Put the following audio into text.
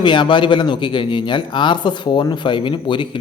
വ്യാപാരി വില നോക്കിക്കഴിഞ്ഞ് കഴിഞ്ഞാൽ RSS 4-നും 5-നും 1 കിലോ.